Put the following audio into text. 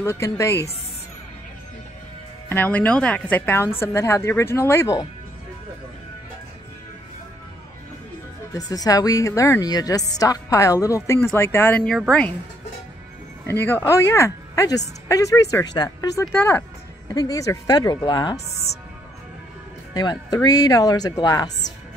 looking base. And I only know that because I found some that had the original label. This is how we learn. You just stockpile little things like that in your brain. And you go, oh yeah, I just researched that. I just looked that up. I think these are Federal glass. They went $3 a glass.